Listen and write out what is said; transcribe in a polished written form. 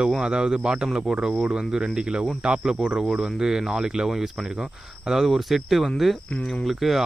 அதாவது பாட்டமில் போடுற ஓடு வந்து 2 கிலோவும் டாப்பில் போடுற ஓடு வந்து 4 கிலோவும் யூஸ் பண்ணியிருக்கோம். அதாவது ஒரு செட்டு வந்து உங்களுக்கு